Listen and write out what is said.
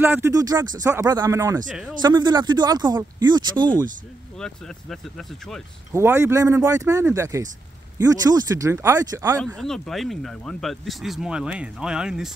Like to do drugs. Sorry, brother, I'm an honest. Yeah, some of you like to do alcohol. You choose. Yeah, well, that's a choice. Why are you blaming a white man in that case? You choose to drink. I'm not blaming no one, but this is my land. I own this.